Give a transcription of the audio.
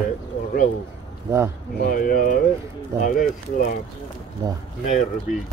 O rău. Da. Mai are, da. Ales la Da. Nervi.